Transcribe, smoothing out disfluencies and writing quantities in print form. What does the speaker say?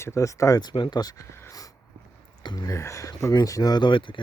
To jest stary cmentarz Pamięci Narodowej, tak.